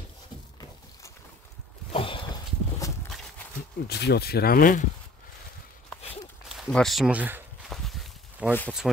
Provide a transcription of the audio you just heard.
O. Drzwi otwieramy. Zobaczcie, może... Oj, pod.